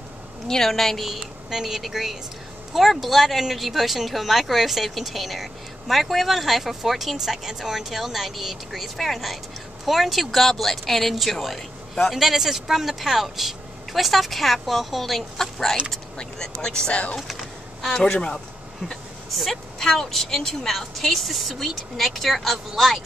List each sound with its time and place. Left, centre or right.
0.5 s speech: centre
12.2 s speech: centre
18.9 s speech: centre